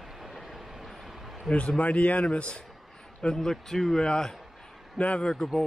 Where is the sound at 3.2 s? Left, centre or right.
Centre.